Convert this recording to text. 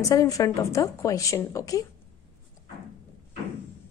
Answer in front of the question. Okay.